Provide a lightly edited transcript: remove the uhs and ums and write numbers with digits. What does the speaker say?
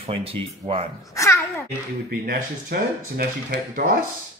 21. It would be Nash's turn. So Nash, you take the dice.